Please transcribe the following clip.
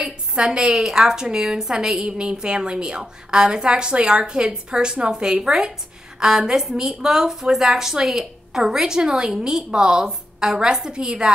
Sunday afternoon, Sunday evening family meal. It's actually our kids' personal favorite. This meatloaf was actually originally meatballs, a recipe that